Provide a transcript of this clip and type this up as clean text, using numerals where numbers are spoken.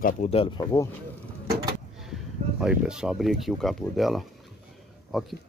Capô dela, por favor. Aí, pessoal, abri aqui o capô dela. Ó que